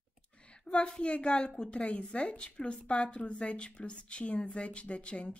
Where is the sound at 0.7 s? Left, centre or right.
Centre.